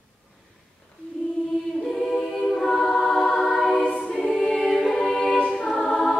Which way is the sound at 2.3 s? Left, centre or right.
Centre.